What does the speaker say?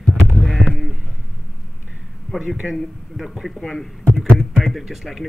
Then, or you can, the quick one, you can either just like